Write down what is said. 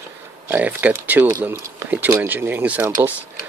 I've got two of them, two engineering samples.